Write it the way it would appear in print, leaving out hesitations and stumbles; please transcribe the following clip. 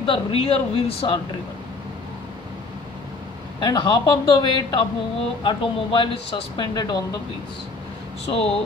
The rear wheels are driven and half of the weight of automobile is suspended on the wheels. So